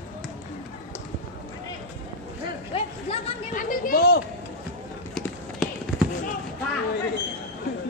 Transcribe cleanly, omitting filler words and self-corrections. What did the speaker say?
Weh, belakang dia ambil dia.